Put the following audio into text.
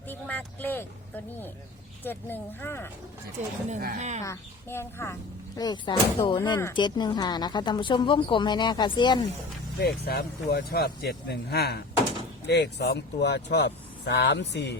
ติ๊กมากเลขตัวนี้715 715 ค่ะ แม่นค่ะ เลขสามตัวเน้น715นะคะท่านผู้ชมวงกลมให้แน่ค่ะเซียน เลขสามตัวชอบ715เลขสองตัวชอบ34